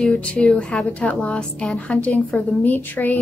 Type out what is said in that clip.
Due to habitat loss and hunting for the meat trade.